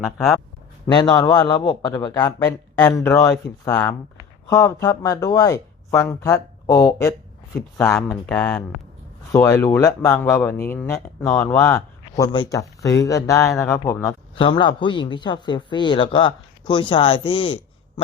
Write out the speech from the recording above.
นะครับ แน่นอนว่าระบบปฏิบัติการเป็น Android 13 ครอบทับมาด้วย Funtouch OS 13 เหมือนกัน สวยหรูและบางเบาแบบนี้แน่นอนว่าควรไปจัดซื้อกันได้นะครับผมเนาะสำหรับผู้หญิงที่ชอบเซลฟี่ แล้วก็ผู้ชายที่